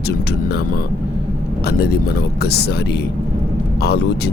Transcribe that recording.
ఉంటున్నామా అన్నది మనం ఒక్కసారి ఆలోచించాలి.